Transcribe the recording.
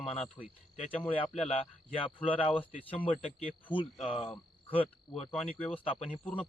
प्रमाणात होईल. त्याच्यामुळे आपल्याला ह्या फुलोरा अवस्थेत 100% फुल खत व टॉनिक व्यवस्थापन हे पूर्ण.